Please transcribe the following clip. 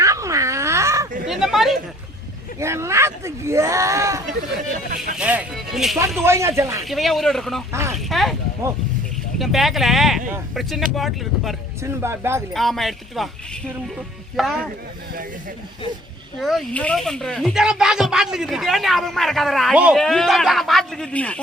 ஆமா. இந்த மாதிரி என்னத்துக்கு நீ சொல்றது ஓய்ங்க சொல்லலாம். இவன் ஏன் உயிரோடு இருக்கணும்? ஆ. ஆ? ஓ. என் பேக்ல ஒரு சின்ன பாட்டில் இருக்கு பாரு. சின்ன பேக்ல? ஆமா, எடுத்துட்டு வா. திரும்ப. என்னடா பண்ற? நீ தானே பேக்ல பாட்டில் இருக்குது. இதே ஞாபகமா இருக்காதடா. ஓ, நீ தான் பாட்டில் இருக்குதுன்னு.